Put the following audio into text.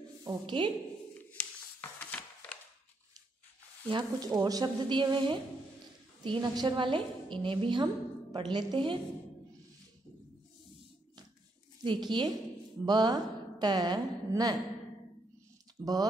Okay, यहाँ कुछ और शब्द दिए हुए हैं 3 अक्षर वाले, इन्हें भी हम पढ़ लेते हैं। देखिए, ब ट न, ब।